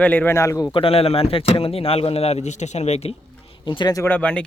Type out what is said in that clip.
2024, ఒకటో నెల మ్యానుఫ్యాక్చరింగ్ ఉంది, నాలుగో నెల registration vehicle. Insurance కూడా బండికి.